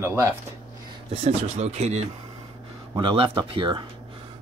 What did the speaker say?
The left, the sensor is located on the left up here.